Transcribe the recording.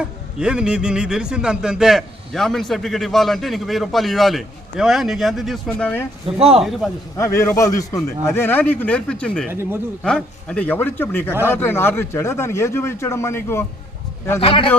ఏంది నీకు తెలిసింది అంతంతే. జామీన్ సర్టిఫికేట్ ఇవ్వాలంటే నీకు 1000 రూపాయలు ఇవ్వాలి. ఏమయ్యా, నీకు ఎంత తీసుకుందామే? 1000 రూపాయలు తీసుకుంది. అదేనా నీకు నేర్పించింది? అంటే ఎవడిచ్చాడు నీకు? కలెక్టర్ ఆర్డర్ ఇచ్చాడా? దానికి ఏ జీవో ఇచ్చాడమ్మా నీకు?